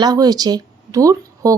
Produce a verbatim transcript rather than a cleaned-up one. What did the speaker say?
হয়েছে দূর হোক।